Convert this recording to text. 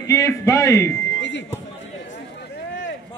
21-22।